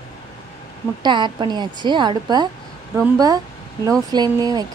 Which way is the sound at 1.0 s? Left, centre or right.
Centre.